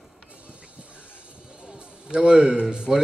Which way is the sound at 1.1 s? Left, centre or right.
Right.